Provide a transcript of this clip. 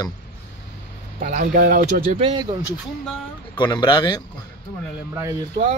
Palanca de la 8HP con su funda. Con embrague. Correcto, con el embrague virtual.